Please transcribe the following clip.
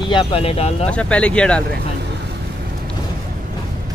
घिया पहले डाल रहा हूँ। अच्छा, पहले घिया डाल रहे हैं। हाँ जी।